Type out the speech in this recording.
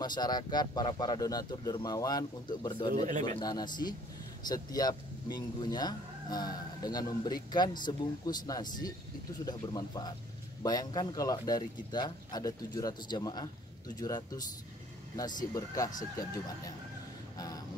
Masyarakat, para donatur dermawan untuk berdonasi setiap minggunya, nah, dengan memberikan sebungkus nasi itu sudah bermanfaat. Bayangkan kalau dari kita ada 700 jamaah, 700 nasi berkah setiap Jumatnya. Nah,